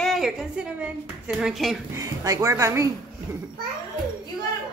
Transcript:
Hey, here comes Cinnamon. Cinnamon came, like, worry about me. You gotta.